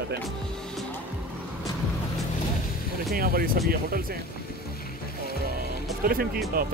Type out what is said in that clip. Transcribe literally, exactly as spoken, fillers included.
जाते हैं। तो देखें यहाँ पर ये सब ये होटल्स हैं और मुख्तलिफ इनकी।